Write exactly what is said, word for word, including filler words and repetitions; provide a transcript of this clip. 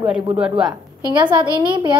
dua ribu dua puluh dua. Hingga saat ini, pihak